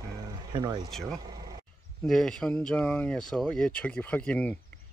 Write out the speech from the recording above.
해놔야죠. 네, 현장에서 예초기 확인.